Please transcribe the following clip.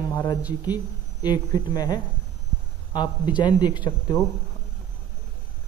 महाराज जी की 1 फीट में है। आप डिजाइन देख सकते हो।